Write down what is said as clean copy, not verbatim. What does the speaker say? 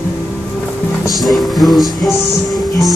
The snake goes hiss, hiss.